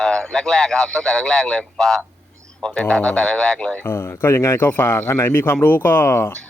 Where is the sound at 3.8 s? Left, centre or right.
Left.